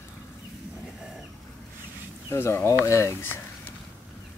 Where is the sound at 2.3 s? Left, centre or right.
Left.